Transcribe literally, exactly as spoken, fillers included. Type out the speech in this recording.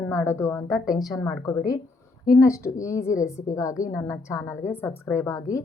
ಮಾಡೋದು ಅಂತ ಟೆನ್ಷನ್ ಮಾಡ್ಕೋಬೇಡಿ. ಇನ್ನಷ್ಟು ಈಸಿ ರೆಸಿಪಿಗಾಗಿ ನನ್ನ ಚಾನಲ್ಗೆ ಸಬ್ಸ್ಕ್ರೈಬ್ ಆಗಿ.